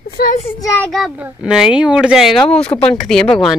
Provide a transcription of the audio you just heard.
फंस जाएगा अब। नहीं, उड़ जाएगा वो, उसको पंख दिए भगवान।